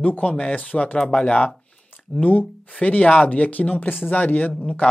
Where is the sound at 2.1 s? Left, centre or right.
Left.